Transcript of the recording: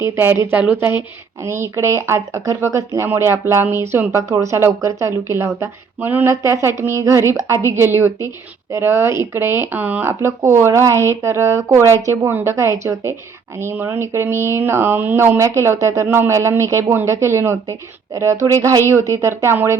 तयारी चालूच आहे. आणि इकडे आज अखरपक असल्यामुळे आपला मी स्वयंपाक थोडासा लवकर चालू केला होता, म्हणूनच त्यासाठी मी घरी आधी गेली होती. तर इकडे आपलं कोहळं आहे, तर कोहळ्याचे बोंडं करायचे होते आणि म्हणून इकडे मी नवम्या केल्या होत्या. तर नवम्याला मी काही बोंडं केले नव्हते, तर थोडी घाई होती, तर त्यामुळे.